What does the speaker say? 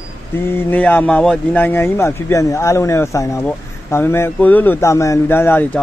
ဒီနေရာမှာပေါ့ဒီနိုင်ငံကြီးမှာဖြစ်ပျက်နေအားလုံးနဲ့ဆိုင်တာပေါ့။ဒါပေမဲ့ကိုတို့လိုသာမန်လူတန်းစားတွေကြောင့်။